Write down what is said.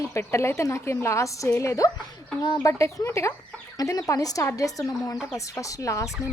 ఈ పెట్టెలైతే నాకేం లాస్ చేయలేదు. బట్ డెఫినెట్గా ఏదైనా పని స్టార్ట్ చేస్తున్నాము అంటే ఫస్ట్ ఫస్ట్ లాస్ట్ని.